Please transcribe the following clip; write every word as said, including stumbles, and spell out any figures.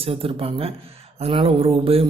சேர்த்துருப்பாங்க. அதனால் ஒரு உபயோகம்.